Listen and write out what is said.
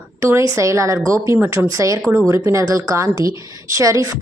துணை செயலாளர் கோபி மற்றும் செயற்குழு உறுப்பினர்கள் காந்தி, ஷரீப்.